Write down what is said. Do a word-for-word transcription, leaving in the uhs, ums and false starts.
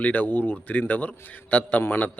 சொல்லிட ஊர் ஊர் திரிந்தவர் தத்தம் மனத்த.